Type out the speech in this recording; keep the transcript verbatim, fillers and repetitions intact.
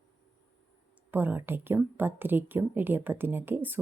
പൊറോട്ടയ്ക്കും പത്തിരിക്കും ഇടിയപ്പത്തിനൊക്കെ.